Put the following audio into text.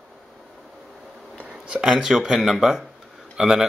So enter your PIN number, and then it